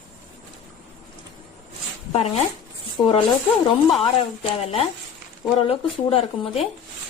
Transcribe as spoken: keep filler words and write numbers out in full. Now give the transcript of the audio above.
பாருங்க, இப்போ ஓரளவுக்கு ரொம்ப ஆற தேவையில்ல, ஓரளவுக்கு சூடாக இருக்கும் போதே.